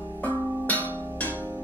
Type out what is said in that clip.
(no speech)